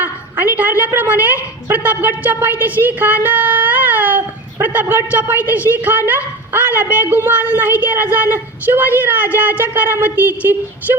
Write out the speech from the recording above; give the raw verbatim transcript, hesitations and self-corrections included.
आणि ठरल्याप्रमाणे प्रतापगडच्या पायथ्याशी खान, प्रतापगडच्या पायथ्याशी खान आला बेगुमान, नाही गेला जाण. शिवाजी राजाच्या करामतीची. शिव.